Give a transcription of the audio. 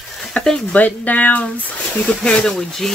I think button downs, you can pair them with jeans.